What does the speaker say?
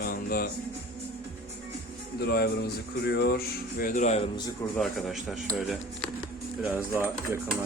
Şu anda driver'ımızı kuruyor ve driver'ımızı kurdu arkadaşlar. Şöyle biraz daha yakından.